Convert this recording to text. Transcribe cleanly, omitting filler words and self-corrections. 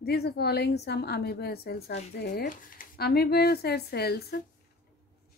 These following some amoeboid cells are there. Amoebocyte cells.